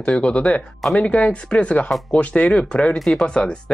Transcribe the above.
ということで、アメリカンエクスプレスが発行しているプライオリティパスはですね、